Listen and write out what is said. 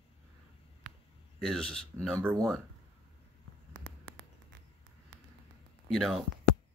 Is number one. You know,